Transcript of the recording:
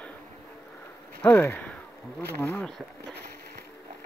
Okay, we'll go to another set.